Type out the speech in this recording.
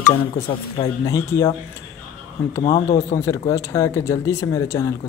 Channel को subscribe नहीं किया, उन तमाम दोस्तों से रिक्वेस्ट है कि जल्दी से मेरे चैनल को।